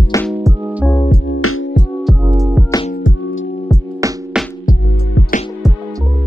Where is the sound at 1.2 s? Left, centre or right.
Left.